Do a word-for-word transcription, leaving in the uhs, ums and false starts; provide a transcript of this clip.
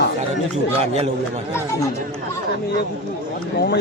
ဒါတော့တူကမျက်လုံးထဲမှာ။